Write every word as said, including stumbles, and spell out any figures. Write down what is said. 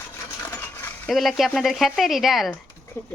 এগুলা কি আপনাদের ক্ষেতেরই ডাল?